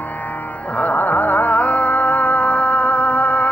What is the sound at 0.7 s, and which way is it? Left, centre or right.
Music, left.